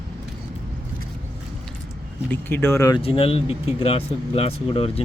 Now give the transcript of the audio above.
Dickey door original, dickey glass కూడా original.